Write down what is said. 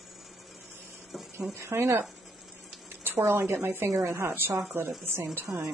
I can kind of twirl and get my finger in hot chocolate at the same time.